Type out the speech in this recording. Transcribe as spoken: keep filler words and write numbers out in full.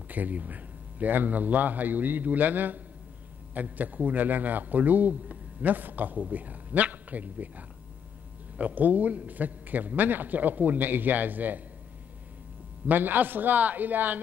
كلمة، لأن الله يريد لنا أن تكون لنا قلوب نفقه بها، نعقل بها، عقول نفكر، ما نعطي عقولنا إجازة. من أصغى إلى.